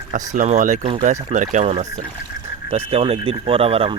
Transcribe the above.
আসসালামু আলাইকুম গাইস, আপনারা কেমন আছেন? তো আজকে অনেকদিন পর আবার আমরা।